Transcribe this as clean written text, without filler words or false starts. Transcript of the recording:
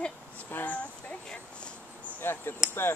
Spare. Spare here. Yeah, get the spare.